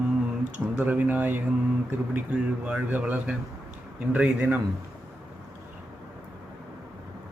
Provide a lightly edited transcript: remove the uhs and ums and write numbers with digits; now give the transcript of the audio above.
சுந்தர விநாயகன் திருப்படிகள் வாழ்க வளர்க. இன்றைய தினம்.